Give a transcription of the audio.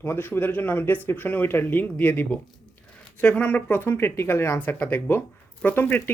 তোমাদের সুবিধার জন্য আমি ডেসক্রিপশনে ওইটার লিঙ্ক দিয়ে দিব। সো এখন আমরা প্রথম প্র্যাকটিক্যালের আনসারটা দেখব। প্রথম।